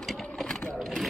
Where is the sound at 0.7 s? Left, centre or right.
Centre.